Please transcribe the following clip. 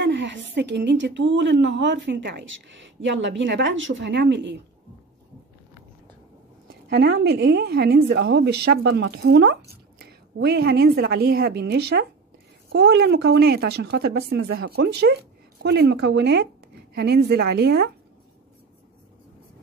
هيحسسك ان انت طول النهار في انتعاش. يلا بينا بقى نشوف هنعمل إيه. هنعمل إيه؟ هننزل اهو بالشبه المطحونه، وهننزل عليها بالنشا، كل المكونات عشان خاطر بس ما ازهقكمش، كل المكونات هننزل عليها.